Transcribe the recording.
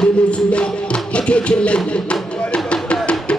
Nemo suna haka yake wallahi.